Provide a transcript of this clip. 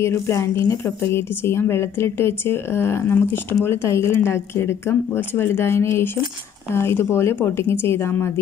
ഈ ഒരു പ്ലാന്റിനെ പ്രൊപ്പഗേറ്റ് ചെയ്യാം. വെള്ളത്തിലിട്ട് വെച്ച് നമുക്കിഷ്ടംപോലെ തൈകൾ ഉണ്ടാക്കിയെടുക്കാം. കുറച്ച് വലുതായതിനു ശേഷം ഇതുപോലെ പോട്ടിങ് ചെയ്താൽ മതി.